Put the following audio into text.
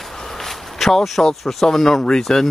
Charles Schulz, for some unknown reason,